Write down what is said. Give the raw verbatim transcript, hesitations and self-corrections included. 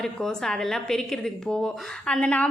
இருக்கும். ஸோ அதெல்லாம் பெருக்கிறதுக்கு போவோம். அந்த.